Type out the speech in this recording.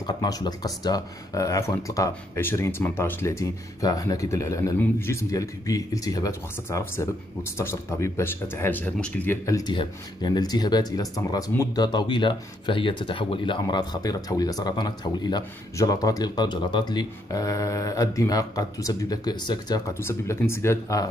تلقى 12 ولا تلقى 6، عفوا تلقى 20 18 30، فهنا كيدل على ان الجسم ديالك به التهابات، وخاصك تعرف السبب وتستشر الطبيب باش تعالج هذا المشكل ديال الالتهاب، لأن الالتهابات إذا استمرت مده طويلة فهي تتحول إلى أمراض خطيرة، تتحول إلى سرطانات، تتحول إلى جلطات للقلب، جلطات للدماغ، قد تسبب لك سكته، قد تسبب لك انسداد.